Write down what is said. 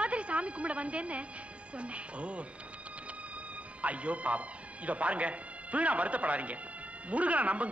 மாதிரி சாமி கும்பிட வந்தேன்னு சொன்னேன். ஓ, ஐயோ பாவம். இத பாருங்க, வீணா வருத்தப்படாதீங்க. முருகனை நம்புங்க.